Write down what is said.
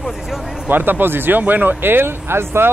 Posición, sí. Cuarta posición. Bueno, él ha estado